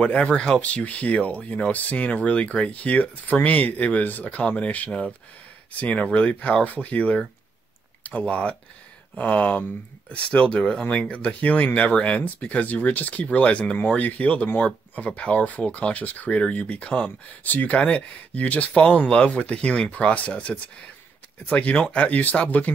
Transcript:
Whatever helps you heal, seeing a really great heal. For me, it was a combination of seeing a really powerful healer a lot. Still do it. I mean, the healing never ends because you just keep realizing the more you heal, the more of a powerful conscious creator you become. So you just fall in love with the healing process. It's like you stop looking.